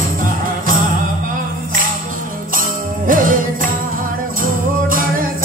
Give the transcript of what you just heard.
हे।